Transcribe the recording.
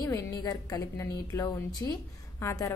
Vinegar కలిపిన నీటిలో ఉంచి ఆ తర్వాత.